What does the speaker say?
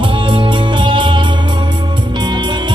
Mahal kita.